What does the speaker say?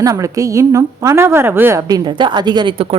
நம்மளுக்கு இன்னும் பணவரவு அப்படின்றது அதிகரித்து.